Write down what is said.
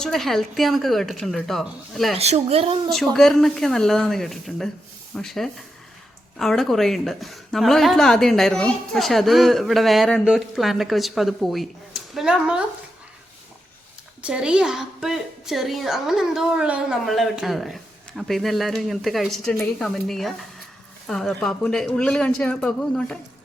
കുറച്ചുകൂടെ ഹെൽത്തിയാന്നൊക്കെ കേട്ടിട്ടുണ്ട് കേട്ടോ, അല്ലേ? ഷുഗർ. ഷുഗറിനൊക്കെ നല്ലതാന്ന് കേട്ടിട്ടുണ്ട്. പക്ഷേ അവിടെ കുറേ ഉണ്ട്. നമ്മളെ വീട്ടിൽ ആദ്യം ഉണ്ടായിരുന്നു, പക്ഷെ അത് ഇവിടെ വേറെ എന്തോ പ്ലാന്റൊക്കെ വെച്ചപ്പോൾ അത് പോയി. പിന്നെ നമ്മൾ ചെറിയ ആപ്പിൾ, ചെറിയ അങ്ങനെ എന്തോ ഉള്ളത് നമ്മളെ വീട്ടിൽ. അതെ. അപ്പോൾ ഇതെല്ലാവരും ഇങ്ങനത്തെ കഴിച്ചിട്ടുണ്ടെങ്കിൽ കമൻറ്റ് ചെയ്യുക. പാപ്പുവിന്റെ ഉള്ളിൽ കാണിച്ച പാപ്പു നോട്ടെ.